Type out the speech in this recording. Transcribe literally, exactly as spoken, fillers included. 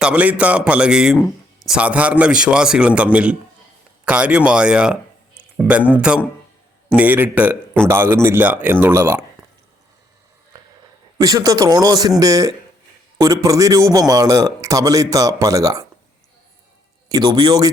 തബലൈത്ത പലകയും സാധാരണ വിശ്വാസികളും തമ്മിൽ കാര്യമായ ബന്ധം നേരിട്ട് ഉണ്ടാകുന്നില്ല എന്നുള്ളതാണ്. വിശുദ്ധ ത്രോണോസിന്റെ ഒരു പ്രതിരൂപമാണ് തബലൈത്ത പലക. ഇതുപയോഗിച്ച്.